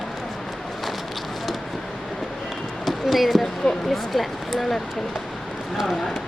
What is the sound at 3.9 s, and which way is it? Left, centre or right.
Speech, centre.